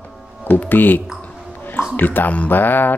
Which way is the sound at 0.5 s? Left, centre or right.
Left.